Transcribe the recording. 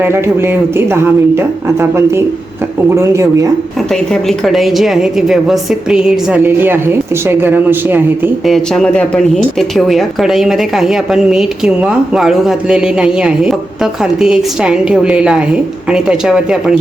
करायला ठेवली होती 10 मिनटं. आता आपण ती उघडून घेऊया. आता इथे आपली कढई जी आहे ती व्यवस्थित प्रीहीट झालेली आहे, अतिशय गरम अशी आहे ती. याच्यामध्ये आपण ही ते ठेवूया. कढईमध्ये काही आपण मीठ किंवा वाळू घातलेली नाही आहे, फक्त खालती एक स्टँड ठेवलेला आहे आणि त्याच्यावरती आपण.